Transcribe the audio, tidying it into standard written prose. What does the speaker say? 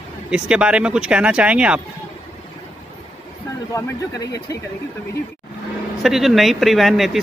इसके बारे में कुछ कहना चाहेंगे आप? गवर्नमेंट जो करेगी अच्छा ही करेगी तो। सर, ये जो नई परिवहन नीति।